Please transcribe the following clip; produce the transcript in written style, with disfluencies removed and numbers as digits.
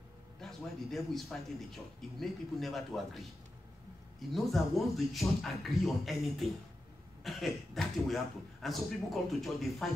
That's why the devil is fighting the church. He will make people never to agree. He knows that once the church agree on anything, that thing will happen. And so people come to church, they fight.